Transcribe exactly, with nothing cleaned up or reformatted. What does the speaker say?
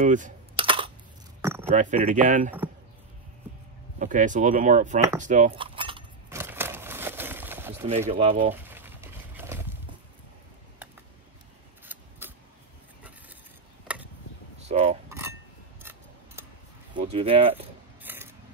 Dry fit it again. Okay, so a little bit more up front still, just to make it level. So we'll do that.